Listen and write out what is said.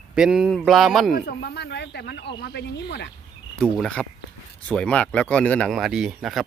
เป็นบรามัน ผสมบรามันไว้แต่มันออกมาเป็นอย่างนี้หมดอ่ะ ดูนะครับ สวยมากแล้วก็เนื้อหนังมาดีนะครับ